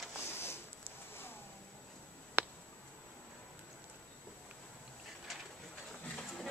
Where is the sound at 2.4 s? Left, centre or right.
Right.